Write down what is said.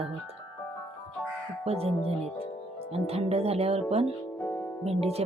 आहोत. खूपच झणझणीत आणि थंड झाल्यावर पण भेंडीचे.